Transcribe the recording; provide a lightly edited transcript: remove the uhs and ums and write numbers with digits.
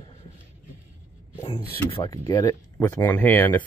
Let me see if I could get it with one hand. If